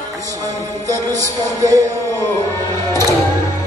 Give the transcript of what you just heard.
Shankar Sadev.